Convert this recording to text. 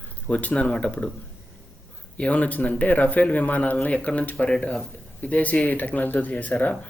వచ్చిందనమాట. అప్పుడు ఏమని వచ్చిందంటే రఫేల్ విమానాలను ఎక్కడి నుంచి విదేశీ టెక్నాలజీతో చేశారా?